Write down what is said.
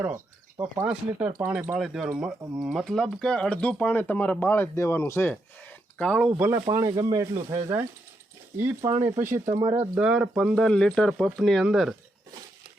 કરો તો 5 લીટર પાણી બાળી દેવાનું, મતલબ કે અડધું પાણી તમારે બાળી જ દેવાનું છે. કાળું ભલે પાણી ગમે એટલું થઈ જાય. એ પાણી પછી તમારે દર 15 લીટર પંપની અંદર.